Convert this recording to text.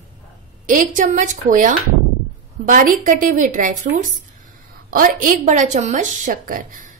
1 चम्मच खोया, बारीक कटे हुए ड्राई फ्रूट्स और 1 बड़ा चम्मच शक्कर।